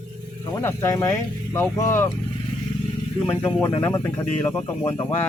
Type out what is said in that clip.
ถามว่าหนักใจไหมเราก็ คือมันกังวลนะมันเป็นคดีเราก็กังวลแต่ว่า